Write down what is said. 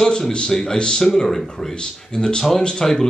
Certainly see a similar increase in the times table.